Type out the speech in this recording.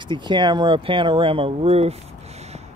Camera, panorama roof.